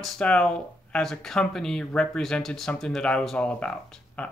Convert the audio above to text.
Style as a company represented something that I was all about.